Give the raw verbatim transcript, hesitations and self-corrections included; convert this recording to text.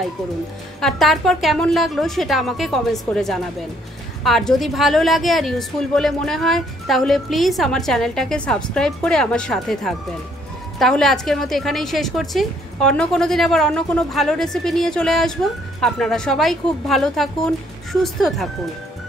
করুন, আর তারপর কেমন লাগলো সেটা আমাকে কমেন্টস করে জানাবেন। আর যদি ভালো লাগে আর ইউজফুল বলে মনে হয় তাহলে প্লিজ আমার চ্যানেলটাকে সাবস্ক্রাইব করে আমার সাথে থাকবেন। তাহলে আজকের মতো এখানেই শেষ করছি। অন্য কোনো দিন আবার অন্য কোনো ভালো রেসিপি নিয়ে চলে আসবো। আপনারা সবাই খুব ভালো থাকুন, সুস্থ থাকুন।